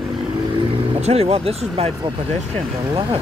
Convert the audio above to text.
I tell you what, this is made for pedestrians. I love it.